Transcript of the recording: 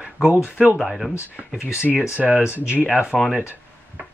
Gold-filled items, if you see it says GF on it,